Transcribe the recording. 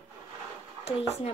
Please.